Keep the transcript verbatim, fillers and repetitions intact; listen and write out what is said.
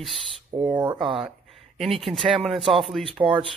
Or uh, any contaminants off of these parts.